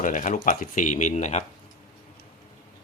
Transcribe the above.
เลยนะครับลูกปัด 14 มิลนะครับ